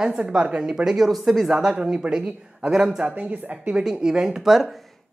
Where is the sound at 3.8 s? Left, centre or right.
Centre.